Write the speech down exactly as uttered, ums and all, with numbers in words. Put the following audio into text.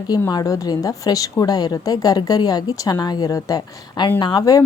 ಮಾಡೋದ್ರಿಂದ ಫ್ರೆಶ್ ಕೂಡ ಇರುತ್ತೆ, ಗರ್ಗರಿಯಾಗಿ ಚೆನ್ನಾಗಿರುತ್ತೆ. ಆ್ಯಂಡ್ ನಾವೇ.